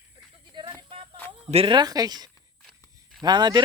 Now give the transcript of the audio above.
Dira kay. Nana dira.